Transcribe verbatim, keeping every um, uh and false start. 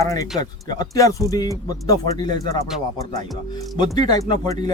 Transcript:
કારણ એક જ કે અત્યાર સુધી બધા ફર્ટિલાઇઝર આપણે વાપરતા આવ્યા, બધી ટાઈપના ફર્ટિલાઇઝર.